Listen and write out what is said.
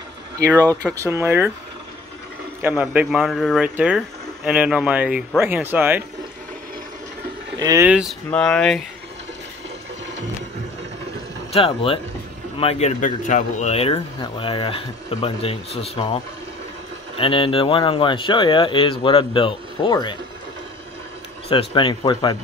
Euro Truck Simulator. Got my big monitor right there. And then on my right hand side is my tablet. I might get a bigger tablet later. That way the buttons ain't so small. And then the one I'm going to show you is what I built for it. Instead of spending 45